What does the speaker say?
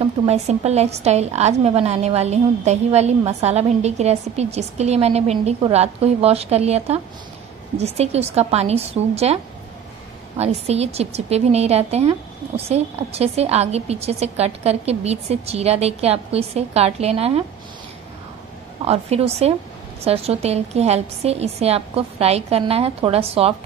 Welcome to my simple lifestyle. आज मैं बनाने वाली हूँ दही वाली मसाला भिंडी की रेसिपी, जिसके लिए मैंने भिंडी को रात को ही वॉश कर लिया था, जिससे कि उसका पानी सूख जाए और इससे ये चिपचिपे भी नहीं रहते हैं। उसे अच्छे से आगे पीछे से कट करके बीच से चीरा दे के आपको इसे काट लेना है और फिर उसे सरसों तेल की हेल्प से इसे आपको फ्राई करना है, थोड़ा सॉफ्ट।